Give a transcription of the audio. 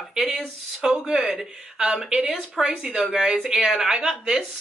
It is so good. It is pricey though, guys, and I got this.